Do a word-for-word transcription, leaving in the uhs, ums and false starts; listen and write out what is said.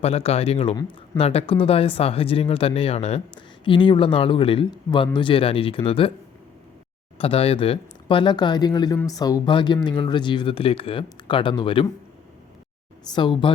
പല കാര്യങ്ങളും നടക്കുന്നതായ സാഹചര്യങ്ങൾ തന്നെയാണ് ഇനിയുള്ള നാളുകളിൽ വന്നു ചേരാനിരിക്കുന്നത്. അതായത് പല കാര്യങ്ങളിലും സൗഭാഗ്യം നിങ്ങളുടെ ജീവിതത്തിലേക്ക് കടന്നുവരും. സൗഭാഗ്യ.